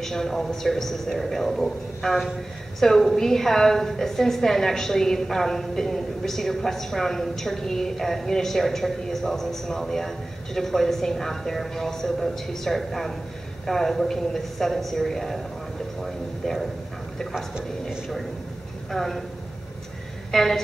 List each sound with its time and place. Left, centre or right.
0.0 s a woman's voice: centre
18.9 s speech: centre
20.2 s a woman's voice: centre